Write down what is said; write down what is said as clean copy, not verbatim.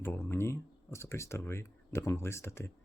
Бо мені особисто ви допомогли стати.